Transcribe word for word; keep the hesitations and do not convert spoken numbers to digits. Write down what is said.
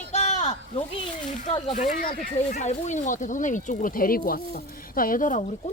그러니까 여기 있는 잎사귀가 너희한테 제일 잘 보이는 것 같아서 선생님 이쪽으로 데리고 왔어. 자, 얘들아, 우리 꽃.